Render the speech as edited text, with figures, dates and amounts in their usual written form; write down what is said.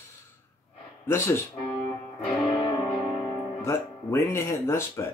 This is that when they hit this bit.